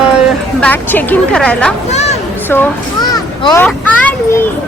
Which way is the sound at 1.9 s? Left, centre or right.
Left.